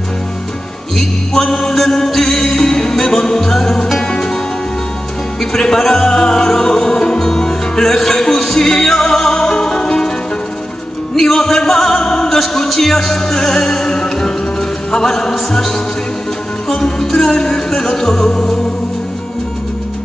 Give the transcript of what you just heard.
Y cuando en ti me montaron y prepararon la ejecución, ni voz de mando escuchaste, abalanzaste contra el pelotón.